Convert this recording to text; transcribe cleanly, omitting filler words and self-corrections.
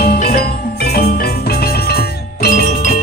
(no speech)